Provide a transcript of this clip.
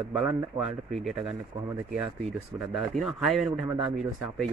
බලන්න ඔයාලට free data ගන්න කොහොමද කියලා වීඩියෝස් ගොඩක් දාලා තියෙනවා. 6 වෙනකොට හැමදාම වීඩියෝස් අපේ.